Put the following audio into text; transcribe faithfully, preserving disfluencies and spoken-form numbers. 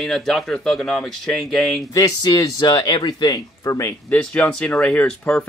Doctor Thuganomics Chain Gang. This is uh, everything for me. This John Cena right here is perfect.